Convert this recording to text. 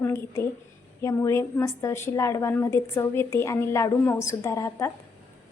घेते. यामुळे मस्त अशी लाडवांमध्ये चव येते आणि लाडू मऊसुद्धा राहतात.